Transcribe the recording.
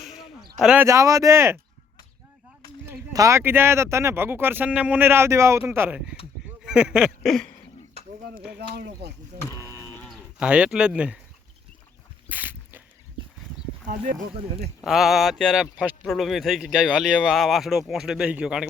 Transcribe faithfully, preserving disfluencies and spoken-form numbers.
અરે જાવા દે, થાકી જાય તો તને ભગુ કરશન ને મુની રાવ દેવા આવું તમ તારે. હા, એટલે જ ને. હા, અત્યારે ફર્સ્ટ પ્રોબ્લેમ એ થઈ કે ગાય હાલી હવે આ વાસડો પોંછડે બેસી ગયો, કારણ કે.